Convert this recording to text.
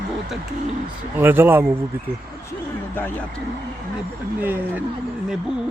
Був такий, і все. Але дала му вубіти. Очевидно, да, я тут не був.